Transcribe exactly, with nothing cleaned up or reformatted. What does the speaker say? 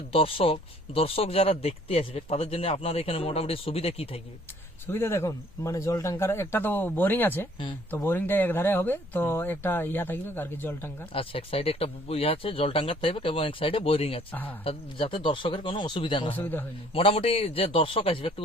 দর্শক দর্শক যারা দেখতে আসবে তাদের জন্য আপনার এখানে মোটামুটি সুবিধা কি থাকবে? সুবিধা দেখুন, মানে জল ট্যাঙ্কার একটা তো বোরিং আছে, হুম। তো বোরিংটা একধারে হবে, তো একটা ইয়া থাকবে আর কি জল ট্যাঙ্কার। আচ্ছা, এক সাইডে একটা ব- ইয়ে আছে জল ট্যাঙ্কার থাকবে এবং এক সাইডে বোরিং আছে, হ্যাঁ। তা- যাতে দর্শকের কোনো অসুবিধা না হয়। অসুবিধা হয়নি। মোটামুটি যে দর্শক আসবে একটু।